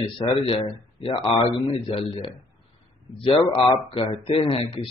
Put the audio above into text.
सड़ जाए या आग में जल जाए। जब आप कहते हैं कि।